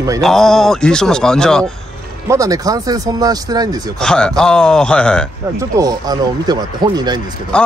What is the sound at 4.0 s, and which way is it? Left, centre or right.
Speech, centre.